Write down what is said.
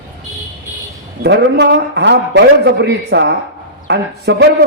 धर्म हा बळजबरीचा आणि जबरदस्त.